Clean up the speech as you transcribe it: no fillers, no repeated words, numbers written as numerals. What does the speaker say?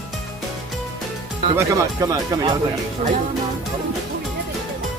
做咩？今日有。